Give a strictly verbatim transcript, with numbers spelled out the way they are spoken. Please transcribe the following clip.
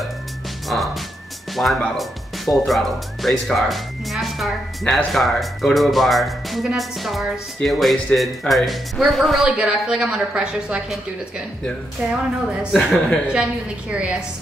Uh, wine bottle, full throttle, race car. NASCAR. NASCAR, go to a bar. Looking at the stars. Get wasted. All right. We're, we're really good. I feel like I'm under pressure, so I can't do it as good. Yeah. Okay, I wanna know this. I'm genuinely curious.